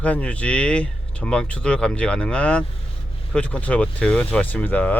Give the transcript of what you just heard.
칸 유지, 전방 추돌 감지 가능한 크루즈 컨트롤 버튼 들어가 있습니다.